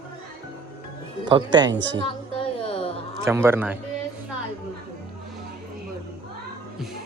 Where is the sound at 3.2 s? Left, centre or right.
Centre.